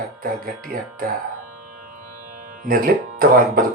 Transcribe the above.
ಆಗ್ತಾ ಗಟ್ಟಿಯಾಗ್ತಾ ನಿರ್ಲಿಪ್ತವಾಗಿ ಬದುಕು.